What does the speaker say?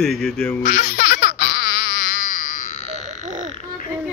થઈ ગયું.